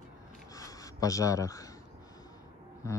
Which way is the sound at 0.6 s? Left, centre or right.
Centre.